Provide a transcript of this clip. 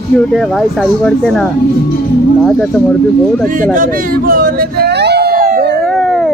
Cute है भाई साड़ी पहन के ना, माँ कसम और भी बहुत अच्छा लग रहा है।